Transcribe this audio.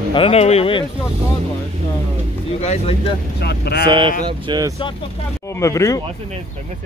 I don't know where he went. See you guys later. Safe. Cheers. Oh, my bro.